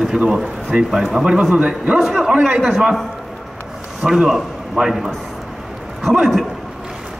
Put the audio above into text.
ですけども、精一杯頑張りますのでよろしくお願いいたします。それでは参ります。構えて。